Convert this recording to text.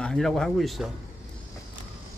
아니라고 하고 있어.